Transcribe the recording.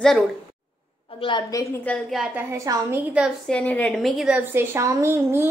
ज़रूर। अगला अपडेट निकल के आता है Xiaomi की तरफ से, यानी Redmi की तरफ से। Xiaomi Mi।